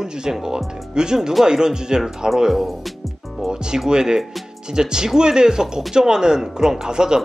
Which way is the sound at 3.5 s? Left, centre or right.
Right.